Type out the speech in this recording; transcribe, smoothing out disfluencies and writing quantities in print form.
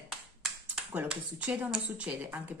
Quello che succede o non succede, anche.